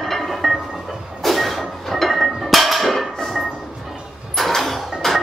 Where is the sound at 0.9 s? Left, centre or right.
Centre.